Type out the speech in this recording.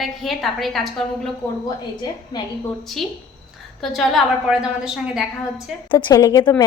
খেয়ে তারপরে এই কাজকর্মগুলো করবো। এই যে ম্যাগি করছি। তো চলো আবার পরে তোমাদের সঙ্গে দেখা হচ্ছে। তো ছেলেকে তো।